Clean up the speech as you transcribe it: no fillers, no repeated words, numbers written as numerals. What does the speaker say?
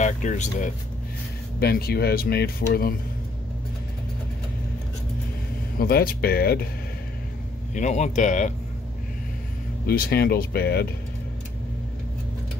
Factors that BenQ has made for them. Well, that's bad. You don't want that. Loose handle's bad.